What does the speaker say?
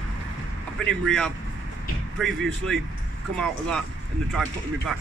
I've been in rehab previously, come out of that, and they tried putting me back.